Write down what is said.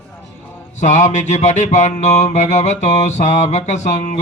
Sāmīcipaṭipanno bhagavato sāvakasaṅgho.